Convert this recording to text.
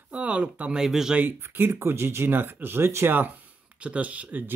O, lub tam najwyżej w kilku dziedzinach życia, czy też